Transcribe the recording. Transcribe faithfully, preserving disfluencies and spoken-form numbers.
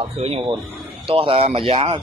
អត់ឃើញបងប្អូន ទាស់តែមួយយ៉ាង។